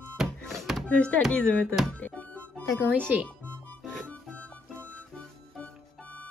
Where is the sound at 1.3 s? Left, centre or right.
Left.